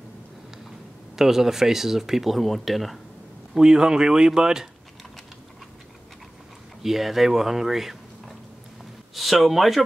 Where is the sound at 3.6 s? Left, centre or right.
Centre.